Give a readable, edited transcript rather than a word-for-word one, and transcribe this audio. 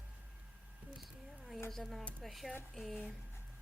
Yazalım arkadaşlar.